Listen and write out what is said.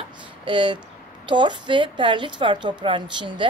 Torf ve perlit var toprağın içinde.